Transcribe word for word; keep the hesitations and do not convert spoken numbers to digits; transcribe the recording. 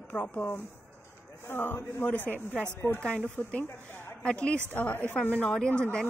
Proper, uh, what to say, dress code kind of a thing. At least uh, if I'm an audience and then.